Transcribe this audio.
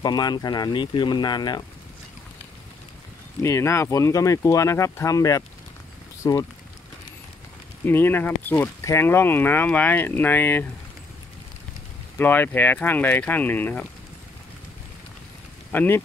ประมาณขนาดนี้คือมันนานแล้ว นี่หน้าฝนก็ไม่กลัวนะครับทำแบบ สูตร นี้นะครับ สูตรแทงร่องน้ำไว้ใน รอยแผลข้างใดข้างหนึ่งนะครับ อันนี้